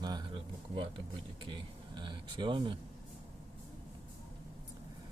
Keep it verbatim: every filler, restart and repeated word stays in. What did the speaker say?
Розблокувати будь-який е, Xiaomi.